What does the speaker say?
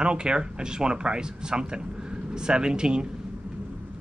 I don't care. I just want a price. Something. 17.